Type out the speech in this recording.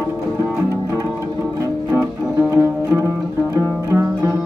(no speech)